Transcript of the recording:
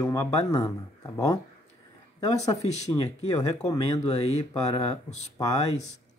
Uma banana, tá bom? Então essa fichinha aqui eu recomendo aí para os pais.